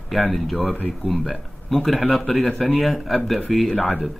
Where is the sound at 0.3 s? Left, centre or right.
Centre.